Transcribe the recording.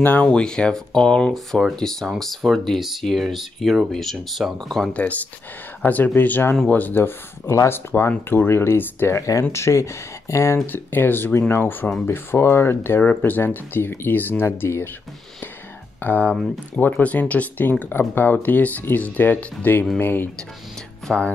Now we have all 40 songs for this year's Eurovision Song Contest. Azerbaijan was the last one to release their entry, and as we know from before, their representative is Nadir. What was interesting about this is that they made fun.